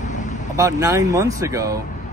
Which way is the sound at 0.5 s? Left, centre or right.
Centre.